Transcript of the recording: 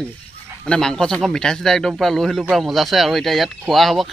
মানে মাংস চাংস মিঠাই চিঠাই একদম পূৰা লৈ আহিলোঁ, পূৰা মজা আছে। আৰু এতিয়া ইয়াত খোৱা হ'ব।